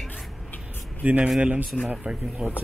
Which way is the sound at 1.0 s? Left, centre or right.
Right.